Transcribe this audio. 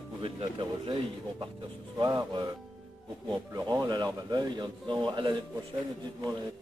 Vous pouvez les interroger, ils vont partir ce soir, beaucoup en pleurant, la larme à l'œil, en disant à l'année prochaine, vivement l'année.